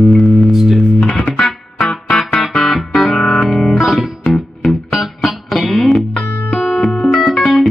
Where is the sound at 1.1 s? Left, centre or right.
Left.